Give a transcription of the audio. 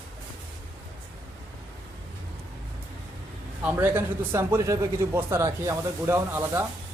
আমরা এখানে শুধু স্যাম্পল হিসেবে কিছু বস্তা রাখি, আমাদের গোডাউন আলাদা।